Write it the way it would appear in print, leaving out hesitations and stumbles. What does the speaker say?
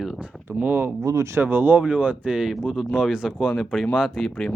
Тому будуть ще виловлювати і будуть нові закони приймати і приймати.